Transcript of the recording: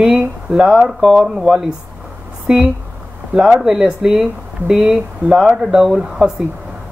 B Lord Cornwallis, C Lord Wellesley, D Lord Dalhousie.